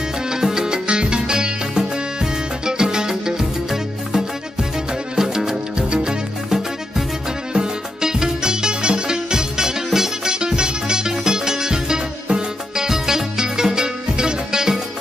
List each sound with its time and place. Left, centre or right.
0.3 s music: centre